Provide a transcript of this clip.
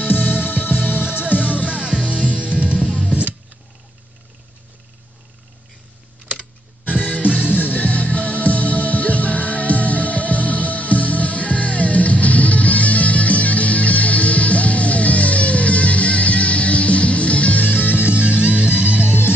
I'll tell you all about it.